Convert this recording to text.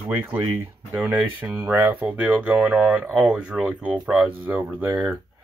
Weekly donation raffle deal going on. Always really cool prizes over there.